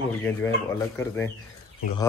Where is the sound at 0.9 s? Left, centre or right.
Centre.